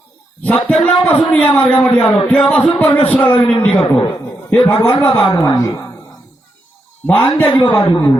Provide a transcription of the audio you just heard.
97 पासून मी या मार्गामध्ये आलो, तेव्हापासून परमेश्वराला विनंती करतो, हे भगवान बाबा हनुमानजी, मानद्याजी बाबा.